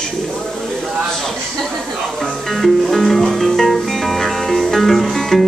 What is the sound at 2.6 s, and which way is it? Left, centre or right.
Music, centre.